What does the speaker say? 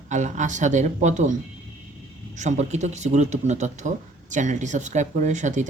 আল আসাদের পতন সম্পর্কিত কিছু গুরুত্বপূর্ণ তথ্য। চ্যানেলটি সাবস্ক্রাইব করে সাথেই।